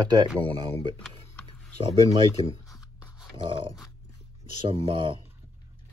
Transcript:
That going on, but so I've been making some.